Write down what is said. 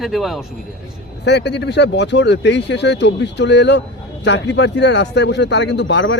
দেওয়ায় অসুবিধা আছে। স্যার, একটা যেটা বিষয়, বছর 23 শেষ হয়ে 24 চলে এলো, চাকরি প্রার্থীরা রাস্তায় বসে তারা কিন্তু বারবার।